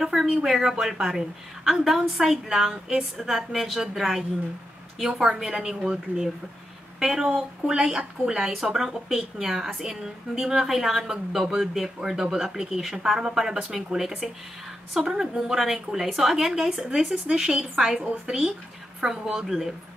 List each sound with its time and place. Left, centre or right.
0.0 s a sound: centre
0.3 s a woman's voice: centre
5.4 s speech: centre